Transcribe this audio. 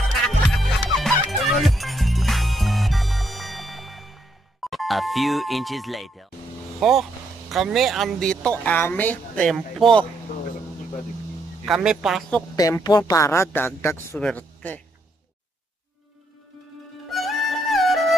A few inches later. Oh, kami andito ame tempo. Kami pasok tempo para dagdag swerte.